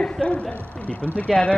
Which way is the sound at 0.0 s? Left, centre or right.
Centre.